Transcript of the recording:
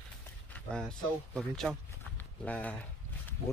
Và sâu vào bên trong là.